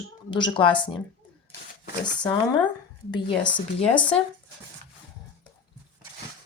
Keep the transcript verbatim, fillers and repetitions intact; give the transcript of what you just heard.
Дуже класні. Те саме, б'єси, б'єси.